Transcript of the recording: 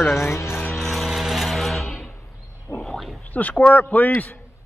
I think. Just a squirt, please.